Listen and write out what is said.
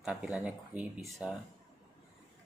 Tampilannya GUI bisa.